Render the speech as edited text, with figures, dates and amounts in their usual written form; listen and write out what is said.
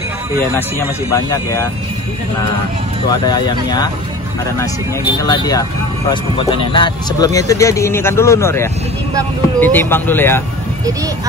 Iya, nasinya masih banyak ya. Nah, itu ada ayamnya, ada nasinya. Ginilah dia proses pembuatannya. Nah, sebelumnya itu dia diinikan dulu Nur ya. Ditimbang dulu. Ditimbang dulu ya. Jadi